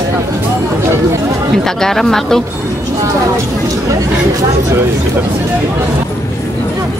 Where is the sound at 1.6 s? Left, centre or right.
Centre.